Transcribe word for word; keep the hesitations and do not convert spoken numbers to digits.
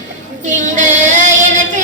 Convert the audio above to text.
ಹಿಂಗ.